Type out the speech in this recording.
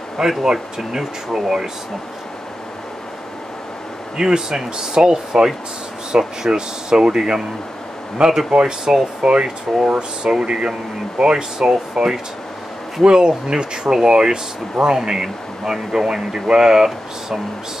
I'd like to neutralize them. Using sulfites such as sodium metabisulfite or sodium bisulfite will neutralize the bromine. I'm going to add some